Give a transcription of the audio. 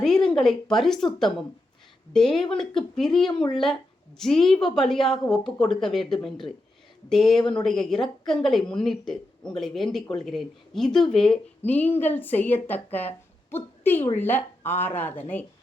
சரீரங்களை பரிசுத்தமும் தேவனுக்கு பிரியமுள்ள ஜீவ பலியாக ஒப்பு கொடுக்க வேண்டும் என்று தேவனுடைய இரக்கங்களை முன்னிட்டு உங்களை வேண்டிக் கொள்கிறேன். இதுவே நீங்கள் செய்யத்தக்க புத்தியுள்ள ஆராதனை.